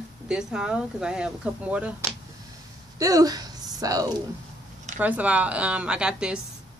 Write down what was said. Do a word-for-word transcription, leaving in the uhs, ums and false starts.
This haul, because I have a couple more to do. So first of all, um, I got this.